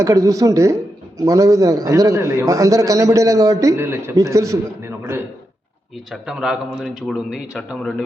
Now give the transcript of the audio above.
అక్కడ చూస్తుంటే మనోవేదన, అందరు కన్నబిడ్డలే కాబట్టి మీకు తెలుసు. నేను ఒకటే, ఈ చట్టం రాకముందు నుంచి కూడా ఉంది. ఈ చట్టం రెండు.